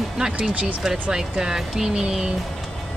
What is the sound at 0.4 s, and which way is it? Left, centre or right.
Speech, right.